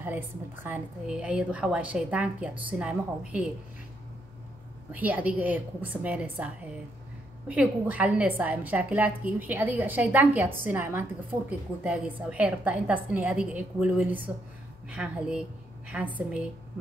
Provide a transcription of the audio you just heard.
Halaysa mataqaanid, ayad waxa waaye shaydaankiyaa tusinaya maho wixii adiga ee kugu sameynaysaa, wixii kugu xalinaysaa mashaakilaadkii, wixii adiga shaydaankii aa tusinaya. Maanta gafuurkay kuu taagaysaa, waxay rabtaa intaas inay adiga ay ku welweliso: maxaan haleeyey? Maxaan sameeyey?